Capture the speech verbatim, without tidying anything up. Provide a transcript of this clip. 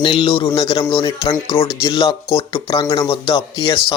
నెల్లూరు నగరంలోని trunk road జిల్లా court ప్రాంగణం వద్ద పిఎస్ఆర్.